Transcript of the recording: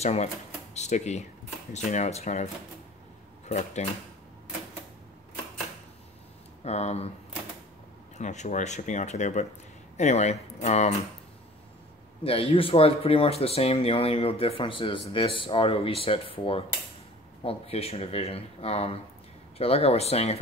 Somewhat sticky. You see now it's kind of correcting. I'm not sure why it's shipping out to there, but anyway, yeah, use-wise pretty much the same. The only real difference is this auto reset for multiplication or division. So like I was saying, if